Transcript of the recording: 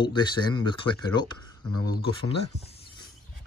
Bolt this in, we'll clip it up, and then we'll go from there.